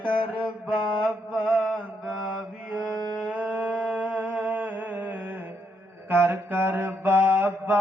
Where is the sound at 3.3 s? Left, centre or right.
Centre.